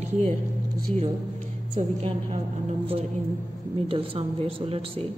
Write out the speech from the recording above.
Here 0, so we can have a number in middle somewhere. So let's say.